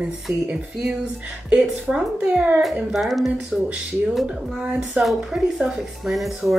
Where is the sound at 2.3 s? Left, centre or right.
Right.